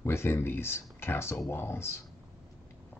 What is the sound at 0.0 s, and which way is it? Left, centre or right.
Speech, left.